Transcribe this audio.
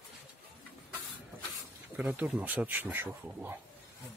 Температурно-усадочный шов угла.